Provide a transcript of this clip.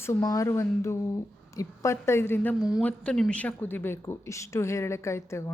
ಸುಮಾರು ಒಂದು 25ರಿಂದ 30 ನಿಮಿಷ ಕುದಿಬೇಕು ಇಷ್ಟು ಹೇರಳೆಕಾಯಿ ತಗೊಂಡು.